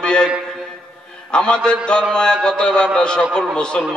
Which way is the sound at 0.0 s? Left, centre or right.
Centre.